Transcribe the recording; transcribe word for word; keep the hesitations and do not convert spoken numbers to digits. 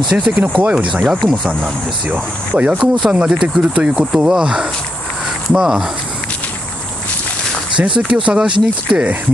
戦績の怖いおじさん、ヤクモさんなんですよ。ヤクモさんが出てくるということは、まあ戦績を探しに来て。